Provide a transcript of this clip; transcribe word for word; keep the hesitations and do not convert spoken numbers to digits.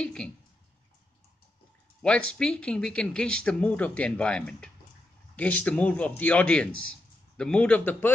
Speaking. While speaking, we can gauge the mood of the environment, gauge the mood of the audience, the mood of the person.